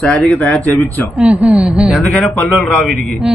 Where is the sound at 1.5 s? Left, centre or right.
Centre.